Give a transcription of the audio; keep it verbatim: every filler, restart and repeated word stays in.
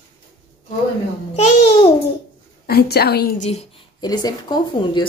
Oi, meu amor. Indy. Ai, tchau, Indy. Ele sempre confunde. Eu